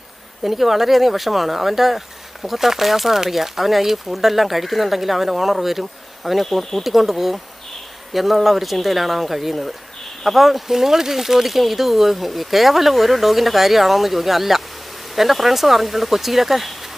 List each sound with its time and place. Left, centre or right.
0.4 s speech: centre
6.8 s speech: centre